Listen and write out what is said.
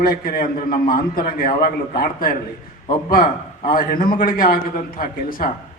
ಕೆರೆ ಅಂದರೆ ನಮ್ಮ ಅಂತರಂಗ ಯಾವಾಗಲೂ ಕಾಡ್ತಾ ಇರಲಿ. ಒಬ್ಬ ಆ ಹೆಣ್ಣುಮಗಳಿಗೆ ಆಗದಂಥ ಕೆಲಸ.